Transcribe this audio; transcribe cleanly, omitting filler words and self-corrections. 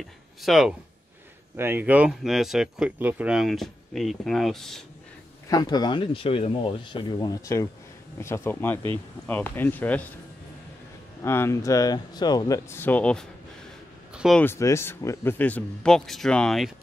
So there you go, there's a quick look around the Knaus camper van. I didn't show you them all, I just showed you one or two which I thought might be of interest. And so let's sort of close this with this box drive.